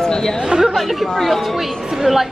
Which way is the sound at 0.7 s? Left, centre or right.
Centre.